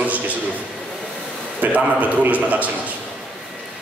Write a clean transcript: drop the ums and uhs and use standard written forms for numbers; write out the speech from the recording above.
Και σύντροφοι. Πετάμε πετρούλες μεταξύ μας.